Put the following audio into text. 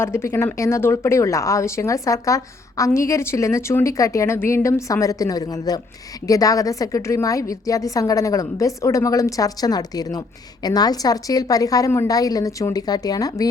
വർദ്ധിപ്പിക്കണം എന്നതുൾപ്പെടെയുള്ള ആവശ്യങ്ങൾ സർക്കാർ അംഗീകരിച്ചില്ലെന്ന് ചൂണ്ടിക്കാട്ടിയാണ് വീണ്ടും സമരത്തിനൊരുങ്ങുന്നത്. ഗതാഗത സെക്രട്ടറിയുമായി വിദ്യാർത്ഥി സംഘടനകളും ബസ് ഉടമകളും ചർച്ച നടത്തിയിരുന്നു. എന്നാൽ ചർച്ചയിൽ പരിഹാരമുണ്ടായില്ലെന്ന് ചൂണ്ടിക്കാട്ടിയാണ്.